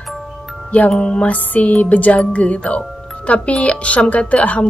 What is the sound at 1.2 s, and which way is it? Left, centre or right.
Speech, left.